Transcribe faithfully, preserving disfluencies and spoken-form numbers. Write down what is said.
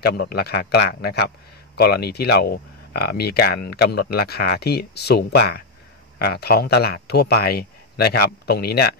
กำหนดราคากลางนะครับ กรณีที่เรา มีการกำหนดราคาที่สูงกว่า ท้องตลาดทั่วไปนะครับ ตรงนี้เนี่ย